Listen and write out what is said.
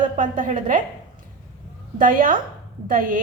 ಅಂತ ಹೇಳಿದ್ರೆ ದಯಾ, ದಯೆ.